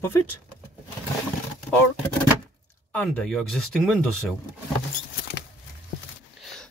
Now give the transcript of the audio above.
Of it or under your existing windowsill.